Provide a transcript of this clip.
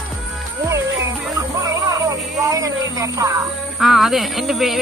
ആ അതെ, എന്റെ.